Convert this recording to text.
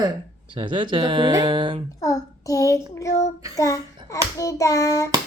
짜자잔. 대구가 합니다.